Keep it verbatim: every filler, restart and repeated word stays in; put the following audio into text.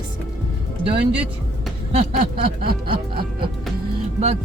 Döndük. Bak.